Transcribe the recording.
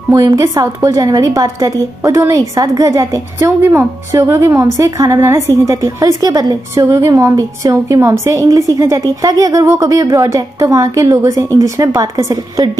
मोयम के south pole जाने वाली बात बताती है और दोनों एक साथ घर जाते हैं। स्योंग की मॉम स्योगरो की मॉम से खाना बनाना सीखना चाहती है और इसके बदले स्योगरो की मॉम भी स्योंग की मॉम से इंग्लिश सीखना चाहती है ताकि अगर वो कभी अब्रॉड जाए तो वहाँ के लोगों से इंग्लिश में बात कर सके। तो।